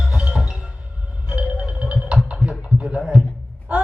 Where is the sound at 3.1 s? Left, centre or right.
Centre.